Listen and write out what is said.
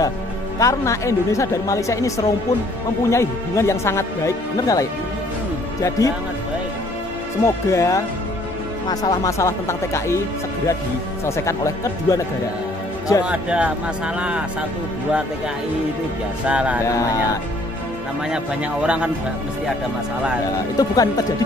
Karena Indonesia dan Malaysia ini serumpun, mempunyai hubungan yang sangat baik, benar nggak, Lai? Jadi sangat baik. Semoga masalah-masalah tentang TKI segera diselesaikan oleh kedua negara. Kalau ada masalah satu dua TKI itu biasa lah, namanya banyak orang kan mesti ada masalah. Ya, itu bukan terjadi.